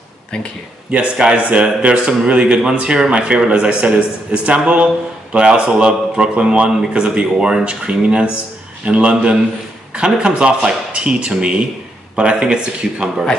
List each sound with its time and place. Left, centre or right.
0.9 s speech: centre